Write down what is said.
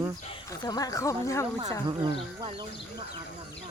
สมาคมยามมื้อเช้า ว่าลงมาอาบน้ำ